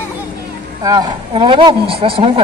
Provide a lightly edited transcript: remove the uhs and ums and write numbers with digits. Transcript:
Ah, non l'avevo visto, adesso comunque.